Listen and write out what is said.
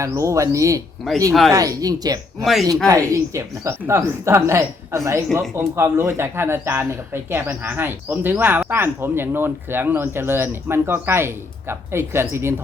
รู้วันนี้ ไม่ใช่ ยิ่งใกล้ยิ่งเจ็บ ไม่ใช่ ยิ่งใกล้ยิ่งเจ็บนะครับต้องได้อาศัยองค์ความรู้จากท่านอาจารย์เนี่ยไปแก้ปัญหาให้ ผมถึงว่าบ้านผมอย่างโนนเขืองโนนเจริญเนี่ยมันก็ใกล้กับไอ้เขื่อนสิรินธ